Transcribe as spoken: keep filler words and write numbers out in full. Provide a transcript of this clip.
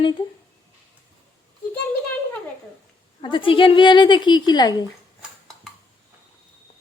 বিরিয়ানিতে? চিকেন বিরিয়ানি হবে তো। আচ্ছা, চিকেন বিরিয়ানিতে কি কি লাগে?